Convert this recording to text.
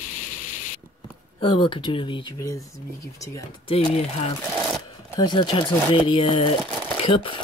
Hello, welcome to another YouTube video. This is me, Gift. Today we have Hotel Transylvania Cup.